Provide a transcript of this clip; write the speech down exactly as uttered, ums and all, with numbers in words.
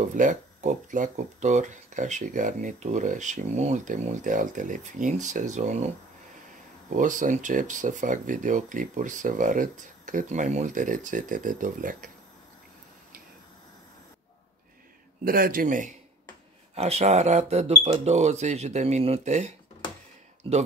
Dovleac copt la cuptor ca și garnitură și multe, multe altele, fiind sezonul, o să încep să fac videoclipuri să vă arăt cât mai multe rețete de dovleac. Dragii mei, așa arată după douăzeci de minute.